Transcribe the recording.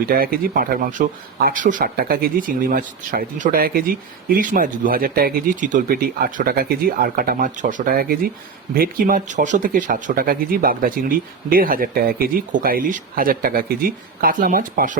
টাকা কেজি, পাঁঠার মাংস 860 টাকা কেজি, চিংড়ি মাছ 350 টাকা কেজি, ইলিশ মাছ 2000 টাকা কেজি, চিতলপেটি 800 টাকা কেজি, আর কাটা মাছ 600 টাকা কেজি, ভেটকি মাছ 600 থেকে 700 টাকা কেজি, বাগদা চিংড়ি 1500 টাকা কেজি, খোকা ইলিশ 1000 টাকা কেজি, কাতলা মাছ 500।